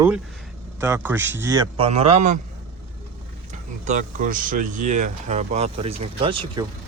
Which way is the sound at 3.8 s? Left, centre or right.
Right.